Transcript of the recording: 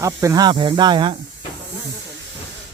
Up เป็น5แผงได้ฮะ